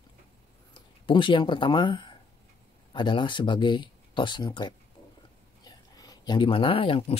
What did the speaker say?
Fungsi yang pertama adalah sebagai Torsen klep, yang dimana yang fungsi